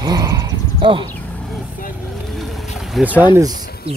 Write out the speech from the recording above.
Oh. The sun is.